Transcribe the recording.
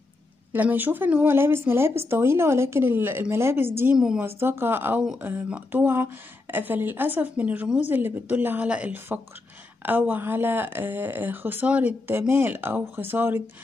لما يشوف ان هو لابس ملابس طويلة ولكن الملابس دي ممزقة أو مقطوعة، فللأسف من الرموز اللي بتدل على الفقر أو على خسارة مال أو خسارة.